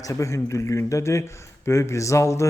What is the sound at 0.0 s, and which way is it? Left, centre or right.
A man's voice, left.